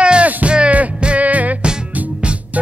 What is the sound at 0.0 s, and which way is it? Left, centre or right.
Music, right.